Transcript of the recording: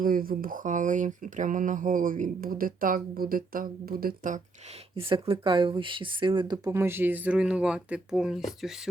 І вибухало їм прямо на голові. Буде так, буде так, буде так. І закликаю вищі сили, допоможіть зруйнувати повністю всю.